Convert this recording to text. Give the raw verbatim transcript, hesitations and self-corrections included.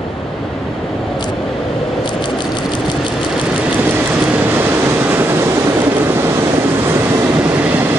(no speech)